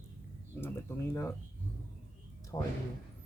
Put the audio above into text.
มาไปตรงนี้แล้ว ถอยอยู่